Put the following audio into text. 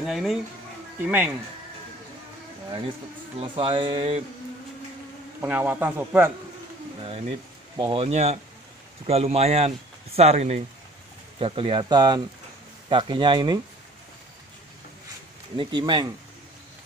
Ini kimeng. Nah, ini selesai pengawatan sobat. Nah, ini pohonnya juga lumayan besar ini. Sudah kelihatan kakinya ini. Ini kimeng.